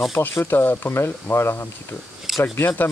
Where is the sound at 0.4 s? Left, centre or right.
Left.